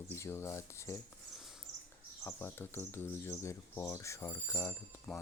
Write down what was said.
অভিযোগ আছে। আপাতত দুর্যোগের পর সরকার।